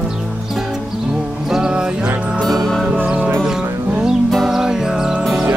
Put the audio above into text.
Kumbaya, kumbaya.